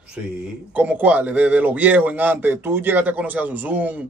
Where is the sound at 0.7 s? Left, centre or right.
Centre.